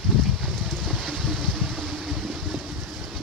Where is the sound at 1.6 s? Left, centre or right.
Centre.